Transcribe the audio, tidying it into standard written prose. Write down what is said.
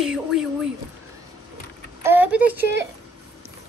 Uy, uy. Bir də ki.